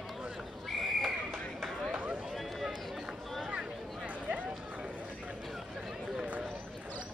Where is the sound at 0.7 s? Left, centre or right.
Centre.